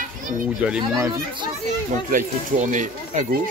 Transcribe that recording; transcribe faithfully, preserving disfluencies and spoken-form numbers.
ou d'aller moins vite. Donc là, il faut tourner à gauche.